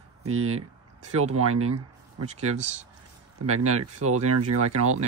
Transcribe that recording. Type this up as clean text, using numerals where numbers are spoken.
The field winding, which gives the magnetic field energy like an alternator.